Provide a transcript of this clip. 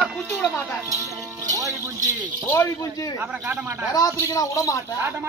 குஞ்சு விட மாட்டேன். கோழி குஞ்சு, கோழி குஞ்சு அப்புறம் காட்ட மாட்டேன். ராத்திரிக்கு நான் விட மாட்டேன். காட்ட.